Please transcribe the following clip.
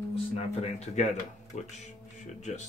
Snap it in together, which should just